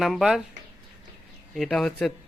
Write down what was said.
Number, এটা হচ্ছে।